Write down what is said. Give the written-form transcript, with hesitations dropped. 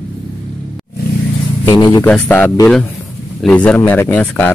Ini juga stabil, laser mereknya.